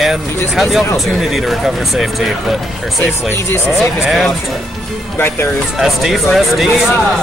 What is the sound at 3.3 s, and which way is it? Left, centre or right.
Speech, left.